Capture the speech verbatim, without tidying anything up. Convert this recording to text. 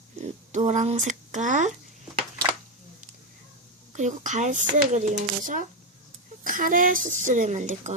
노랑 색깔 그리고 갈색을 이용해서 카레 소스를 만들 거예요.